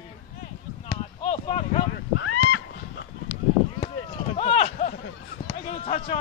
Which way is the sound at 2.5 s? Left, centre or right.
Left.